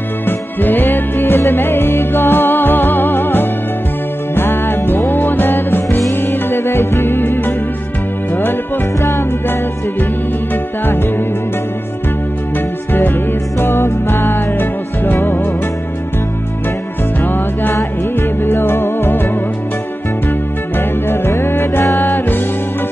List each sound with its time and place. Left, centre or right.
0.3 s music: left
6.3 s music: left
12.9 s music: left
17.2 s music: left
21.1 s music: left